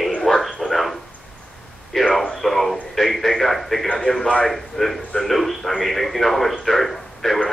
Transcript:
He works for them. You know, so they got him by the noose. I mean, you know how much dirt they would